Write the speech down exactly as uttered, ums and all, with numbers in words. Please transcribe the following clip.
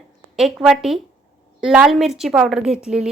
एक वाटी लाल मिरची पावडर घेतलेली.